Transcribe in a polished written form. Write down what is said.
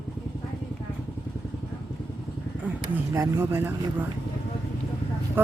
นี่ดันเข้าไปแล้วเรียบร้อย